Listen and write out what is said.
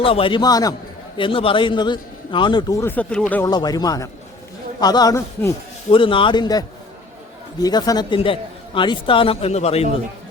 വരുമാനം എന്ന് പറയുന്നത് ആണ് ടൂറിസത്തിലൂടെയുള്ള വരുമാനം. അതാണ് ഒരു നാടിന്റെ വികസനത്തിന്റെ അടിസ്ഥാനം എന്ന് പറയുന്നത്.